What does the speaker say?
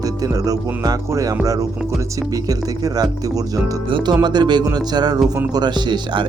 রোপণ না করে আমরা রোপণ করেছি বিকেল থেকে রাত্রি পর্যন্ত। যেহেতু আমাদের বেগুনের চারা রোপণ করা শেষ, আর